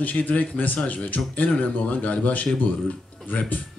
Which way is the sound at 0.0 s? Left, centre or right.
Left.